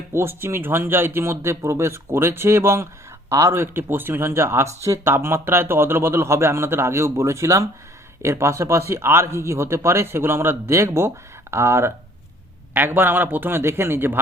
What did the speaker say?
পশ্চিমী ঝঞ্ঝা ইতিমধ্যে প্রবেশ করেছে এবং আরও একটি পশ্চিমী ঝঞ্ঝা আসছে। তাপমাত্রায় তো অদল বদল হবে, আমি আপনাদের আগেও বলেছিলাম। এর পাশাপাশি আর কি কি হতে পারে সেগুলো আমরা দেখব। আর একবার আমরা প্রথমে দেখে নিই যে।